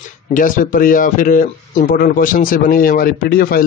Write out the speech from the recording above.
Gas paper या फिर important question से बनी हुई हमारी PDF file.